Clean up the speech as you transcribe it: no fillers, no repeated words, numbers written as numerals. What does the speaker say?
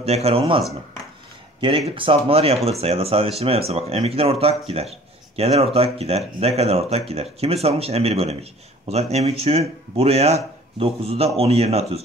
D kare olmaz mı? Gerekli kısaltmalar yapılırsa ya da sadeleştirme yapılırsa bak M2'ler ortak gider. G'ler ortak gider. D kareler ortak gider. Kimi sormuş? M1 bölü M3. O zaman M3'ü buraya, 9'u da 10'u yerine atıyoruz.